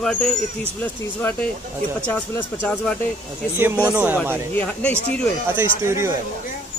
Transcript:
वाट है, ये 30 प्लस 30 वाट है, ये 50 प्लस 50 वाट है। ये मोनो है हमारे। ये नहीं, स्टीरियो है। अच्छा, स्टीरियो है।